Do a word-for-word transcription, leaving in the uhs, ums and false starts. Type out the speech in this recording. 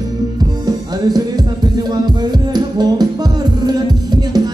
อาในช่วงนี้สับเป็นจังหวะกันไปเรื่อยครับผมบ้านเรือนเคียงกัน